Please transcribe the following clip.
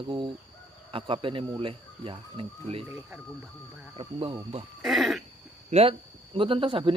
Aku apene mulih ya ning bule. Mulih arep umbah-umbah. Arep umbah-umbah. Lah mboten teng sabene.